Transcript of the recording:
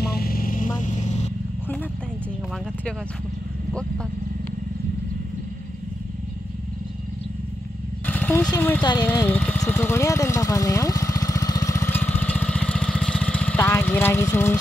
엄마한테 혼났다. 이제 이거 망가뜨려가지고 꽃밭. 콩 심을 자리는 이렇게 두둑을 해야 된다고 하네요. 딱 일하기 좋은.